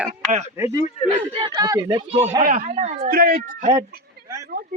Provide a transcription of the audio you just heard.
Ready? Okay, let's go. Head. Straight. Head.